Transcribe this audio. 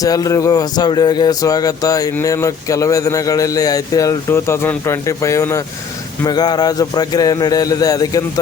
ಎಲ್ರಿಗೂ ಹೊಸ ವಿಡಿಯೋಗೆ ಸ್ವಾಗತ. ಇನ್ನೇನು ಕೆಲವೇ ದಿನಗಳಲ್ಲಿ IPL 2025ನ ಮೆಗಾ ಹರಾಜು ಪ್ರಕ್ರಿಯೆ ನಡೆಯಲಿದೆ. ಅದಕ್ಕಿಂತ.